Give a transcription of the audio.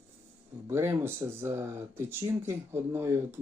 Беремося за тичинки одною.